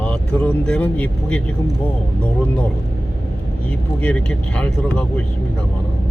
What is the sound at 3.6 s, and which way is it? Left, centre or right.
Speech, centre.